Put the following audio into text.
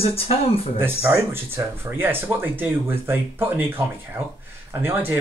There's a term for this. There's very much a term for it, yeah. So what they do was they put a new comic out, and the idea